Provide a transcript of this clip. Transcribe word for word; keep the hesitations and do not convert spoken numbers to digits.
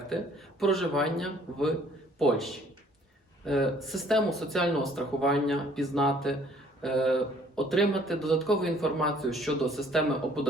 Проживання в Польщі, Е, систему соціального страхування пізнати, е, отримати додаткову інформацію щодо системи оподаткування.